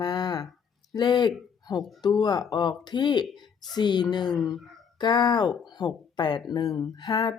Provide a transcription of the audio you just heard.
มา เลข 6 ตัวออกที่ 4196815